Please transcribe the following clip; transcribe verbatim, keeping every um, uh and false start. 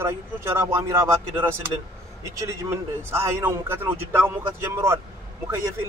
ልጆች ኧረ አቡ አሚራ እባክህ ድረስልን፣ ይቺ ልጅ ምን ፀሐይ ነው ሙቀት ነው፣ ጅዳው ሙቀት ጀምሯል፣ مكيف።